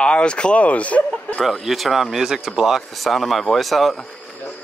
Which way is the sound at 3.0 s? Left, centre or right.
Centre.